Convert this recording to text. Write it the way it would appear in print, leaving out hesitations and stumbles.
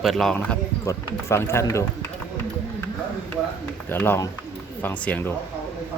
เปิดลองนะครับ กดฟังก์ชันดู เดี๋ยวลองฟังเสียงดู